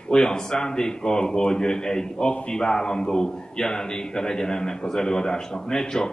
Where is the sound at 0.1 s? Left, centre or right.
Centre.